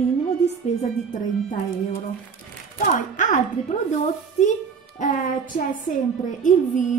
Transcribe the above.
Minimo di spesa di 30 euro. Poi altri prodotti, c'è sempre il